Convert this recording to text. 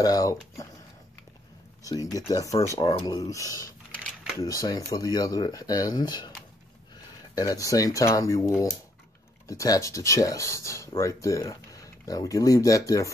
Out so you can get that first arm loose. Do the same for the other end. And at the same time, you will detach the chest right there. Now we can leave that there.